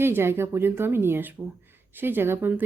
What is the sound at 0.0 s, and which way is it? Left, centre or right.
Speech, centre.